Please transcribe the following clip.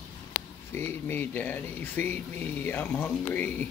Feed me, Daddy, feed me. I'm hungry.